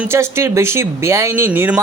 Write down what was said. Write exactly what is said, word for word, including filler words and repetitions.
পঞ্চাশটির বেশি বেআইনি নির্মাণ।